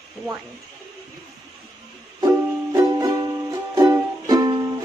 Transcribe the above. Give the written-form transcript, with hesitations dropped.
1.